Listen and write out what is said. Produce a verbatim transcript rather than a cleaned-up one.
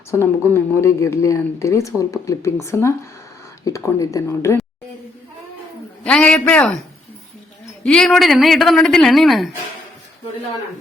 So ನಮಗೂ ಮೆಮೊರಿಗೆ ಇರಲಿ ಅಂತೇಳಿ ಸ್ವಲ್ಪ ಕ್ಲಿಪ್ಪಿಂಗ್ಸನ್ನ ಇಟ್ಕೊಂಡಿದ್ದೆ ನೋಡ್ರಿ. ಹೆಂಗಾಗೈತೆ ಬೇವ? ಈಗ ನೋಡಿದೇನ? ಇಟ್ಟದ ನೋಡಿದ್ದಿಲ್ಲ ನೀನು?